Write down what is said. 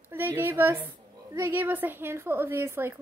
They gave us a handful of these like